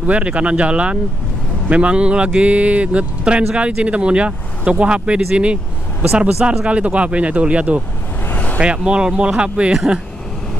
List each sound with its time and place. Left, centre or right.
0.0 s speech: right
8.3 s vehicle: left
8.5 s speech: centre